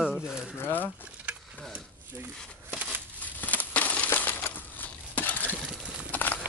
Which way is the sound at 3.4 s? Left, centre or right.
Left.